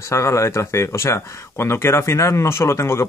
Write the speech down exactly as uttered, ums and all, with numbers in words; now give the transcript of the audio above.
Salga la letra C. O sea, cuando quiera afinar no solo tengo que